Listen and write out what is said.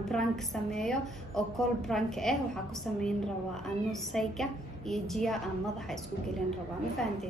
Prank sameeyo oo call prank ah. Waxaa ku sameyn rabaa anusayga iyo Jiya aan madaxa isku gelin rabaa, ma fahanteen?